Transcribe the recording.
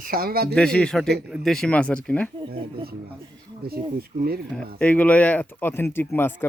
দেশি, সঠিক দেশি মাছ আর কি না? হ্যাঁ, দেশি মাছ, দেশি পুষ্কুনির মাছ। এইগুলো অথেন্টিক মাছ।